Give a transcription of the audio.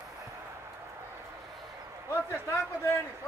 Hoćeš tako, Denis?